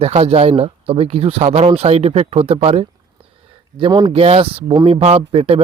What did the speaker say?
দেখা যায় না, তবে কিছু সাধারণ সাইড এফেক্ট হতে পারে, যেমন গ্যাস, বমিভাব, পেটে।